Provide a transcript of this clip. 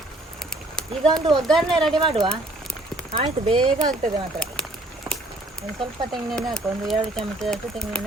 ಈಗ ಒಂದು ಒಗ್ಗರಣೆ ರೆಡಿ ಮಾಡುವ. ಆಯಿತು, ಬೇಗ ಆಗ್ತದೆ ಮಾತ್ರ. ಒಂದು ಸ್ವಲ್ಪ ತೆಂಗಿನೆಣ್ಣೆ ಹಾಕು, ಒಂದು 2 ಚಮಚದಷ್ಟು ತೆಂಗಿನೆಣ್ಣೆ.